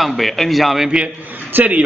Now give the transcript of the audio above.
北，N 极向哪边偏？这里。